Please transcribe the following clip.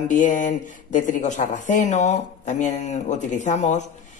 También de trigo sarraceno, también utilizamos.